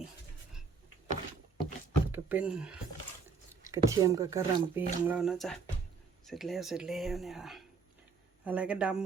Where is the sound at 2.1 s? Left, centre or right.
Centre.